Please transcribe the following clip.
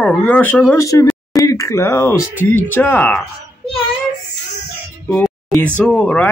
We are supposed to be in class, teacher. Yes. Okay, so right.